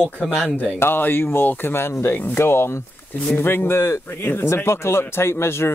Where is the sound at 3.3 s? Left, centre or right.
Left.